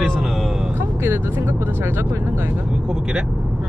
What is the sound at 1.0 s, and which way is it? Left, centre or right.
Speech, right.